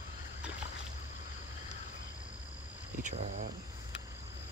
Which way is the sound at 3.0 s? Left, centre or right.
Right.